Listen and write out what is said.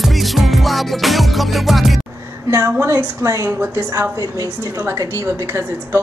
Now I want to explain what this outfit means to feel like a diva because it's both.